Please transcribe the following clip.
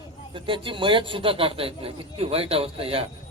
तर त्याची मयत सुद्धा काढता येत नाही, इतकी वाईट अवस्था या.